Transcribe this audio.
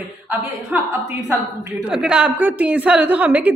अब ये, हाँ, अब 3 साल कंप्लीट हो। अगर आपको 3 साल हो तो हमें।